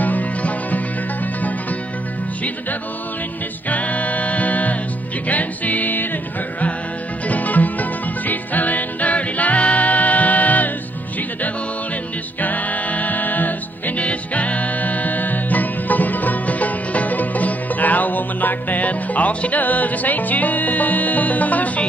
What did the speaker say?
She's the devil in disguise. You can see it in her eyes. She's telling dirty lies. She's the devil in disguise, in disguise. Now a woman like that, all she does is hate you. She